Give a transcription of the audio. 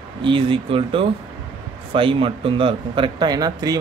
Is equal to 5 மட்டும்தான் இருக்கும், கரெக்டாக? ஏன்னா 3.